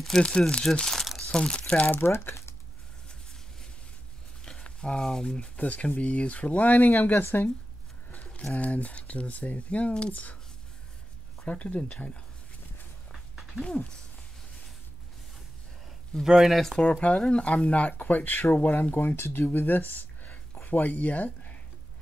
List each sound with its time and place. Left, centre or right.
0.2 s speech: centre
2.0 s speech: left
4.4 s a sound: centre
4.6 s speech: left
5.6 s speech: left
8.3 s speech: left
11.4 s speech: left
13.1 s a sound: centre
16.3 s speech: centre
17.3 s speech: left